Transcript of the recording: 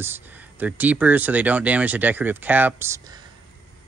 They're deeper so they don't damage the decorative caps.